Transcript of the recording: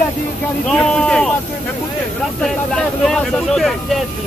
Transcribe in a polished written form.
Non, écoutez, ça c'est la terre de nos ancêtres.